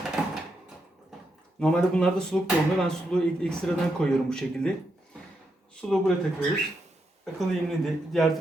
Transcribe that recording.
Normalde bunlarda suluk da olmuyor. Ben suluğu ekstradan koyuyorum bu şekilde. Suluğu buraya takıyoruz. Akıllı yemini de diğer.